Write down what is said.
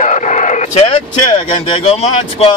Check, check. And there go Mod Squad.